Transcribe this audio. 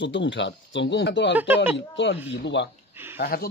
坐动车，总共多少里路啊？还坐。